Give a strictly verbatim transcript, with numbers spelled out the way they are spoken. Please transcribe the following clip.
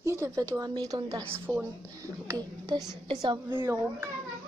YouTube video I made on this phone. Okay, this is a vlog.